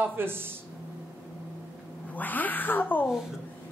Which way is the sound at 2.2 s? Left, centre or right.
Left.